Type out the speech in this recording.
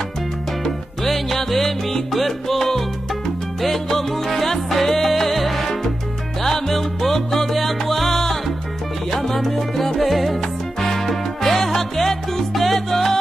Dueña de mi cuerpo, tengo mucha sed. Dame un poco de agua y ámame otra vez. Deja que tus dedos.